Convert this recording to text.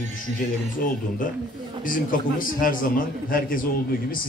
Düşüncelerimiz olduğunda bizim kapımız her zaman herkese olduğu gibi.